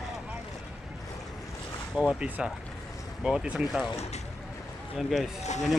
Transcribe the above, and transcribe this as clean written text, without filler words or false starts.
Bawat isa. Bawat isang tao. Yan guys, yan yung